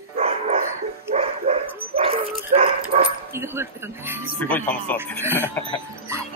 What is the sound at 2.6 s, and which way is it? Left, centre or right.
Speech, right.